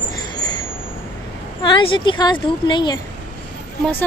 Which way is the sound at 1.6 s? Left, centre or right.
Centre.